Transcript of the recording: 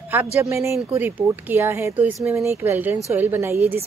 अब जब मैंने इनको रिपोर्ट किया है तो इसमें मैंने एक वेल ड्रेन soil बनाई है जिस।